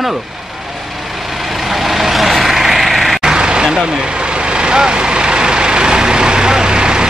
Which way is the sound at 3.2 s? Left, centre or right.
Right.